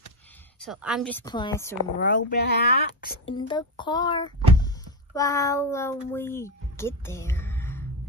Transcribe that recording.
So I'm just playing some Roblox in the car while we get there.